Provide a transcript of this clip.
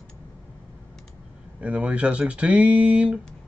And the money shot 16.